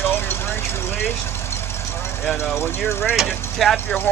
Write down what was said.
All your brakes released. And when you're ready, just tap your horn.